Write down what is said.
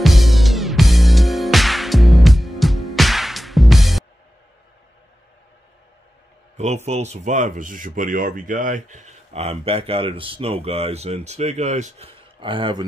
Hello, fellow survivors. This is your buddy RV Guy. I'm back out of the snow, guys. And today, guys, I have a